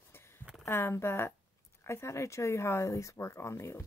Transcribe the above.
But I thought I'd show you how I at least work on the